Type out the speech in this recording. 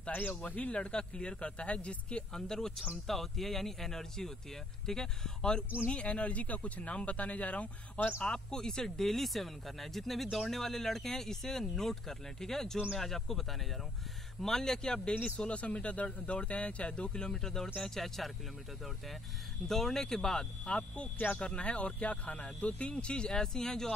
है या वही लड़का क्लियर करता है जिसके अंदर वो क्षमता होती है, यानी एनर्जी होती है, ठीक है। और उन्हीं एनर्जी का कुछ नाम बताने जा रहा हूं और आपको इसे डेली सेवन करना है। जितने भी दौड़ने वाले लड़के हैं इसे नोट कर लें, ठीक है, जो मैं आज आपको बताने जा रहा हूँ। मान लिया कि आप डेली 1600 मीटर दौड़ते हैं, चाहे 2 किलोमीटर दौड़ते हैं, चाहे 4 किलोमीटर दौड़ते हैं। दौड़ने के बाद आपको क्या करना है और क्या खाना है, 2-3 चीज ऐसी हैं जो।